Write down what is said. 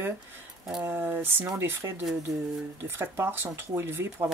Sinon, les frais de frais de port sont trop élevés pour avoir